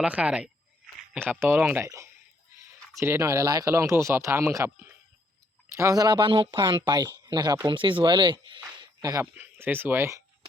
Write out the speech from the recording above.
ราคาได้ นะครับต่อรองได้ สิได้หน่อยหลายๆก็ลองโทรสอบถามมึงครับ เอาสารพันหกผ่านไปนะครับ ผมสวยๆเลย นะครับสวยๆ